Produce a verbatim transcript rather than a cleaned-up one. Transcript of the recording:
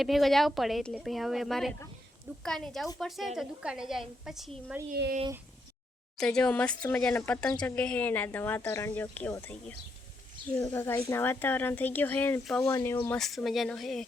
ભેગો જવું પડે, એટલે પછી હવે મારે દુકાને જવું પડશે, તો દુકાને જઈને પછી મળીએ. તો જો મસ્ત મજાના પતંગ ચગે છે અને આજનું વાતાવરણ જો કેવો થઈ ગયો. જો કાકા, રીતના વાતાવરણ થઈ ગયો છે ને પવન એવો મસ્ત મજાનો છે.